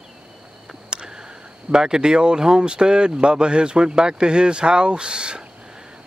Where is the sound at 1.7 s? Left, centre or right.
Centre.